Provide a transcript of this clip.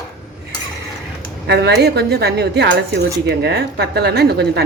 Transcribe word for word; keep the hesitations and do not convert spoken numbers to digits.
அது மாதிரி கொஞ்சம் தண்ணி ஊற்றி அலசி ஊற்றிக்கோங்க. பத்தலைன்னா இன்னும் கொஞ்சம் தண்ணி.